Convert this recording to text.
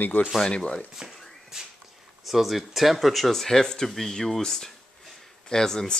Good for anybody. So the temperatures have to be used as instructed.